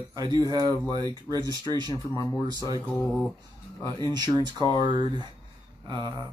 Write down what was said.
I do have like registration for my motorcycle, insurance card.